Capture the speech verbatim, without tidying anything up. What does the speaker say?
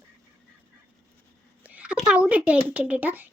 അപ്പോൾ പൗഡർ ഇട്ട് കഴിഞ്ഞിട്ടുണ്ട് കേട്ടോ.